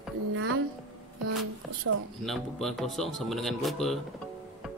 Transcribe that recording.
6.0. 6.0 sama dengan berapa?